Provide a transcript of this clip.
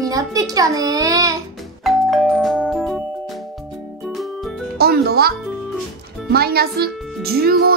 になってきたね。温度はマイナス15。